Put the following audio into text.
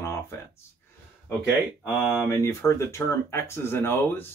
Offense. Okay, and you've heard the term X's and O's.